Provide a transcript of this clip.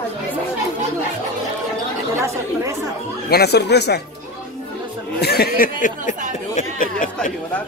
Una sorpresa. Buena sorpresa.